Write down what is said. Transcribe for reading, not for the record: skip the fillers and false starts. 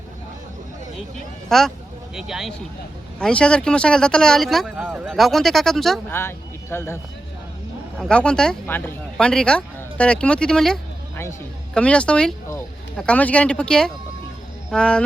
हा. याची 80. 80,000 किंमत सांगायला. दाताला आलीत ना? गाव कोणतं आहे काका तुमचं? हा, विठ्ठल धस. गाव कोणतं आहे? पांढरी. पांढरी का? तर किंमत किती म्हणली? 80. कमी जास्त होईल? हो. कामाची गॅरंटी पक्की आहे? पक्की.